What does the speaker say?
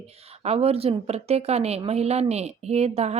आवर्जून प्रत्येकाने महिलांनी हे 10.